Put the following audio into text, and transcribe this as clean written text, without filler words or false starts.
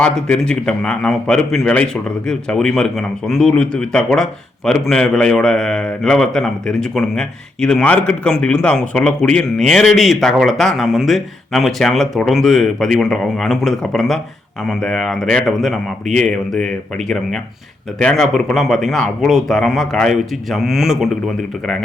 பார்த்து தெரிஞ்சுக்கிட்டோம்னா நம்ம பருப்பின் விலை சொல்கிறதுக்கு சௌரியமாக இருக்கும். நம்ம சொந்த ஊரில் விற்றா கூட பருப்பு விலையோட நிலவரத்தை நம்ம தெரிஞ்சுக்கணுங்க. இது மார்க்கெட் கமிட்டிலேருந்து அவங்க சொல்லக்கூடிய நேரடி தகவலை தான் நம்ம வந்து நம்ம சேனலை தொடர்ந்து பதிவு பண்ணுறோம். அவங்க அனுப்புனதுக்கு அப்புறம் தான் நம்ம அந்த அந்த ரேட்டை வந்து நம்ம அப்படியே வந்து படிக்கிறோங்க. இந்த தேங்காய் பருப்பெல்லாம் பார்த்திங்கன்னா அவ்வளோ தரமாக காய வச்சு ஜம்முன்னு கொண்டுக்கிட்டு வந்துக்கிட்டு இருக்கிறாங்க.